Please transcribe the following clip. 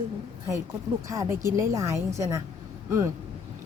ให้ลูกค้าได้กินหลายๆจังซี้นะ